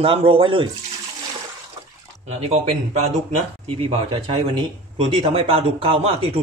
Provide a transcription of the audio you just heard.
น้ำรอไว้เลย และนี่ก็เป็นปลาดุกนะที่พี่บ่าวจะใช้วันนี้ส่วนที่ทำให้ปลาดุกคาวมากที่สุด